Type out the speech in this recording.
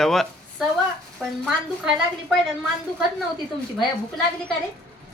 सवा. सवा. पण मान दुखायला लागली. पहिल्या मान दुखत नव्हती तुमची. भया, भूक लागली का रे?